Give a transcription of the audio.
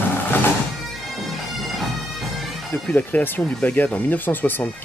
Depuis la création du Bagad en 1964,